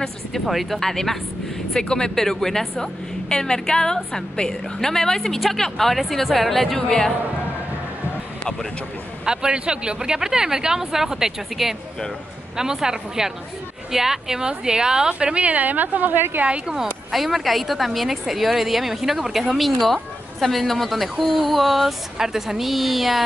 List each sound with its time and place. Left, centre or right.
0.5 s a woman's voice: centre
0.7 s a woman's voice: centre
9.2 s a woman's voice: centre; by 16.4 s right
16.4 s a woman's voice: right
17.1 s a woman's voice: centre